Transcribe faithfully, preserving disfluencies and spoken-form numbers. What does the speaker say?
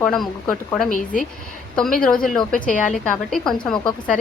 ముగ్గు కొట్టుకోవడం ఈజీ. తొమ్మిది రోజుల్లోపే చేయాలి కాబట్టి కొంచెం ఒక్కొక్కసారి.